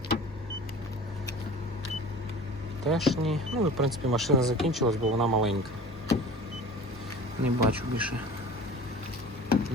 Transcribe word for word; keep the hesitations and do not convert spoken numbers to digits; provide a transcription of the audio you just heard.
Теж ні. Ну і в принципі машина закінчилась, бо вона маленька. Не бачу більше.